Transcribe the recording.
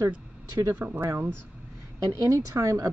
Are two different rounds, and anytime a